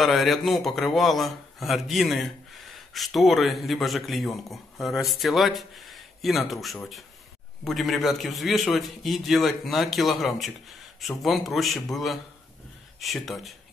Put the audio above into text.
Старое рядно, покрывало, гардины, шторы, либо же клеенку. Расстилать и натрушивать. Будем, ребятки, взвешивать и делать на килограммчик, чтобы вам проще было считать.